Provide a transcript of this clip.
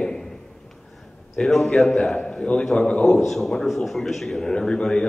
They don't get that. They only talk about, oh, it's so wonderful for Michigan and everybody